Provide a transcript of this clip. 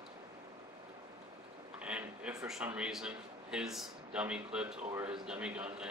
And if for some reason his dummy clips or his dummy gun